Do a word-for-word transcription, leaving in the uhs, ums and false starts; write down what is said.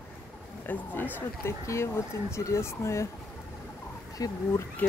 А здесь вот такие вот интересные фигурки.